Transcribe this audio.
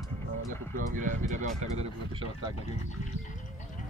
A nyakukra, mire beadták a derekukat és eladták nekünk.